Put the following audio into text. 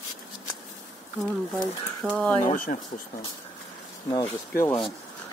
Он большая. Она очень вкусная. Она уже спелая.